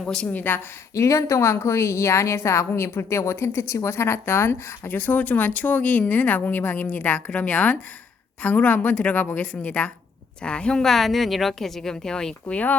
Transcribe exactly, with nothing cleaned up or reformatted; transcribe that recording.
곳입니다. 일 년 동안 거의 이 안에서 아궁이 불 떼고 텐트 치고 살았던 아주 소중한 추억이 있는 아궁이 방입니다. 그러면 방으로 한번 들어가 보겠습니다. 자, 현관은 이렇게 지금 되어 있고요.